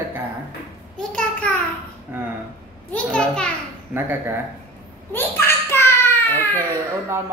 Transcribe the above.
កា នេះកាកា អ នេះកាកា ណាកាកា នេះកាកា OK អូនដល់។